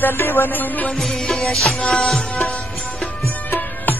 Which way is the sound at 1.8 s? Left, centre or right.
Left.